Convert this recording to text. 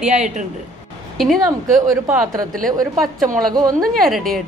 ആയിട്ടുണ്ട്. ഇനി നമുക്ക് ഒരു പാത്രത്തിൽ ഒരു പച്ചമുളക് ഒന്ന് ഞെരടിയിട്ട്.